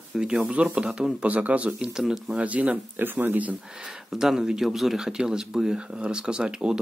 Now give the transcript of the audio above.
Видеообзор подготовлен по заказу интернет-магазина F-Magazine. В данном видеообзоре хотелось бы рассказать о